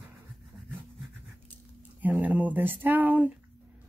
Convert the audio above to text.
And I'm going to move this down.